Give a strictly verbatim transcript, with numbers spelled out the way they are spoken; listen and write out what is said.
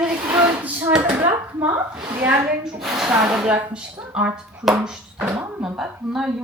Böyle dışarıda bırakma. Diğerlerini çok dışarıda bırakmıştım. Artık kurumuştu, tamam mı? Bak bunlar.